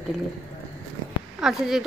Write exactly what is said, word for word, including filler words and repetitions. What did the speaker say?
के लिए। अच्छा जी।